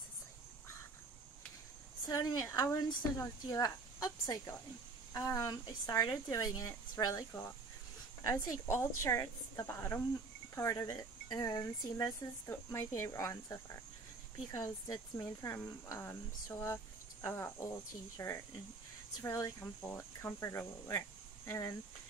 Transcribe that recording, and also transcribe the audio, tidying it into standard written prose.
So anyway, I wanted to talk to you about upcycling. I started doing it. It's really cool. I take old shirts, the bottom part of it, and see, this is my favorite one so far because it's made from soft old t-shirt, and it's really comfortable to wear. And